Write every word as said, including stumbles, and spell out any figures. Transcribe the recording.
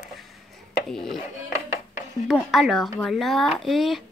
Et... Bon, alors, voilà. Et...